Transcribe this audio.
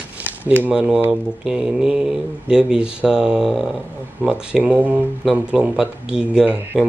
Di manual booknya ini dia bisa maksimum 64 GB.